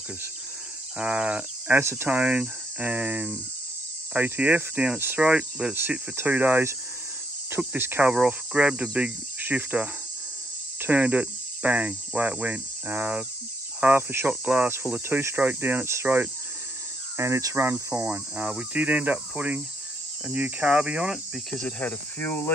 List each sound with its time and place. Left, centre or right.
0.9 s cricket: centre
1.7 s speech: right
5.3 s speech: centre
5.8 s speech: right
8.3 s cricket: centre
12.2 s speech: right
15.0 s speech: right
17.2 s cricket: right
17.6 s speech: right
20.2 s cricket: right
21.6 s speech: left